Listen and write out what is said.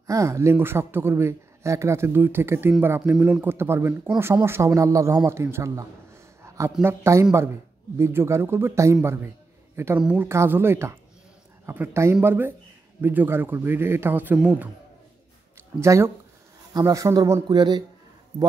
হ্যাঁ, লিঙ্গ শক্ত করবে। এক রাতে 2 থেকে 3 বার আপনি মিলন করতে পারবেন, কোনো সমস্যা হবে না আল্লাহর রহমতে ইনশাল্লাহ। আপনার টাইম বাড়বে, বীর্য গাঢ় করবে, টাইম বাড়বে। এটার মূল কাজ হলো এটা, আপনার টাইম বাড়বে, বীর্য গাঢ় করবে। এটা হচ্ছে মধু। যাই হোক, আমরা সুন্দরবন কুরিয়ারে।